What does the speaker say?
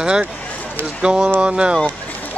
Heck is going on now?